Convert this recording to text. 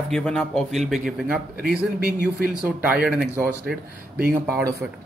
Given up or will be giving up. Reason being, you feel so tired and exhausted being a part of it.